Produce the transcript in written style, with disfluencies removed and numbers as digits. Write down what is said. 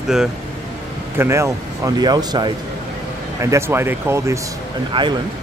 The canal on the outside, and that's why they call this an island.